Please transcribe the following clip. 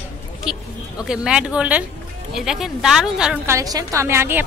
কি ওকে ম্যাট গোল্ডের, এই দেখেন দারুণ দারুণ কালেকশন। তো আমি আগে।